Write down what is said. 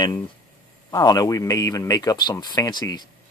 I don't know, we may even make up some fancy